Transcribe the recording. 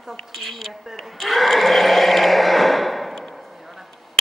Av 2 meter.